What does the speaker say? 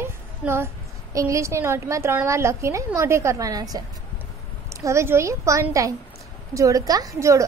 ઇંગ્લિશની નોટમાં ત્રણ વાર લખીને મોઢે કરવાના છે. હવે જોઈએ ફન ટાઈમ, જોડકા જોડો.